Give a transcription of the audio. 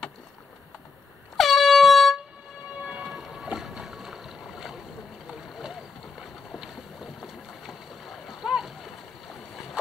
(no speech)